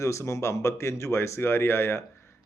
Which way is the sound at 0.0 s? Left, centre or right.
Left.